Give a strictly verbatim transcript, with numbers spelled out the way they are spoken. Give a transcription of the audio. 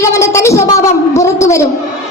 അവന്റെ തനി സ്വഭാവം പുറത്തു വരും.